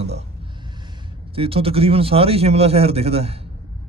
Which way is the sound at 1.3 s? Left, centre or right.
Centre.